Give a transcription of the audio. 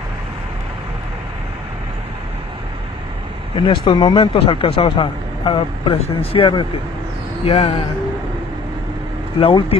En estos momentos alcanzamos a presenciar que ya la última.